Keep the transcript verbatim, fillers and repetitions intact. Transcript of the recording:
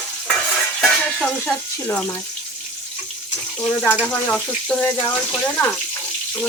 সুখের সংসার ছিল আমার। তোমাদের দাদাভাই অসুস্থ হয়ে যাওয়ার পরে না আমার।